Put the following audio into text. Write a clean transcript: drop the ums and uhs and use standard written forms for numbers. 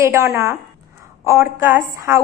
Sedona, Orcus.